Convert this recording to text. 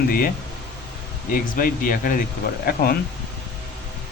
দিয়ে x by D আকারে লিখতে পারো। এখন।